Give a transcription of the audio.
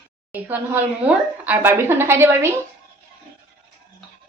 এইখন হ'ল মোৰ। আৰু বাৰ্বিখন দেখাই দে বাৰ্বি।